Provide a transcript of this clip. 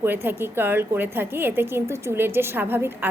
করে থাকি, কার্ল করে থাকি, এতে কিন্তু চুলের যে স্বাভাবিক